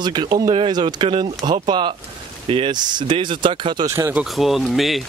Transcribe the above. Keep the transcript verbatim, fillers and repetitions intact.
Als ik er onderuit zou het kunnen. Hoppa. Yes, deze tak gaat waarschijnlijk ook gewoon mee.